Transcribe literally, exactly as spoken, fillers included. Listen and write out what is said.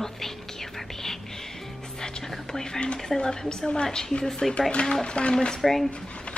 Thank you for being such a good boyfriend because I love him so much. He's asleep right now, that's why I'm whispering.